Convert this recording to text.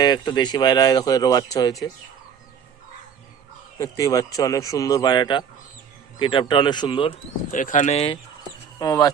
একটা দেশি পায়রা, দেখো এরও বাচ্চা হয়েছে, দেখতেই পাচ্ছ অনেক সুন্দর পায়রাটা, গেটআপটা অনেক সুন্দর। এখানে।